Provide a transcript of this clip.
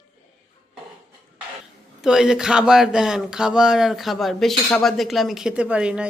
তো এই যে খাবার দেখেন, খাবার আর খাবার, বেশি খাবার দেখলে আমি খেতে পারি না।